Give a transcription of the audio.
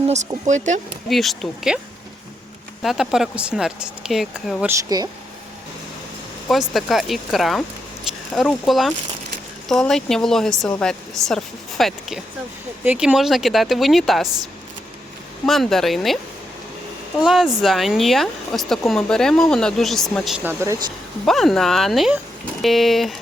У нас купити дві штуки. Дата паракусінарці, такі як вершки. Ось така ікра, рукола, туалетні вологі серфетки, які можна кидати в унітаз. Мандарини, лазанья. Ось таку ми беремо, вона дуже смачна, до речі. Банани.